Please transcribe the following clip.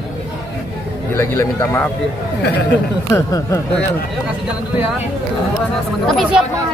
Gila-gila minta maaf dia. Ayo kasih jalan dulu ya. Tapi siap.